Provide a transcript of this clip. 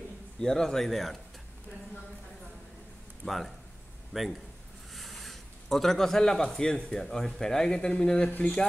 Y ahora os dais de alta. Vale, venga. Otra cosa es la paciencia. Os esperáis que termine de explicar.